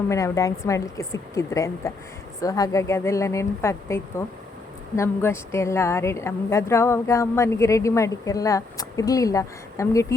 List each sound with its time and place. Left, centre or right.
0.1 s speech: centre